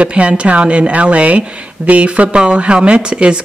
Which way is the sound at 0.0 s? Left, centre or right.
Right.